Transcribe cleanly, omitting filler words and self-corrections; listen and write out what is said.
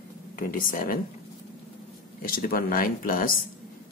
27 s to the power 9 plus.